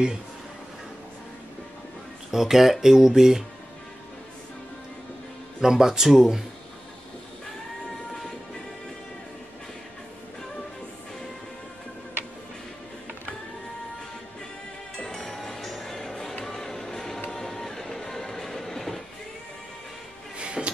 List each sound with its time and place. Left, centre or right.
2.3 s speech: centre
5.6 s speech: centre
15.0 s music: centre
20.3 s music: right